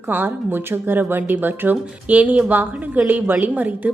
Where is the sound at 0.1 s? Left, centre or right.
Right.